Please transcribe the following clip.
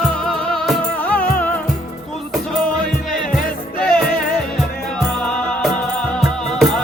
তুচ্ছ ওই বেহেশতের।